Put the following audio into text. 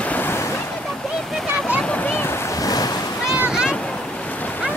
This is the deepest I've ever been. Well, I